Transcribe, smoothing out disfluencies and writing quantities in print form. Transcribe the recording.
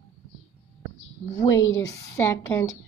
Wait a second.